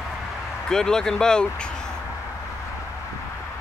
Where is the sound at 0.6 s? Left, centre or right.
Centre.